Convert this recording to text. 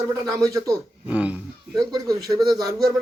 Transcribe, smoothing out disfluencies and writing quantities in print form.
বেটা নাম হইছে তোর। এরকম করি কইছুং, সেই বাদে জারুয়ার বেটা।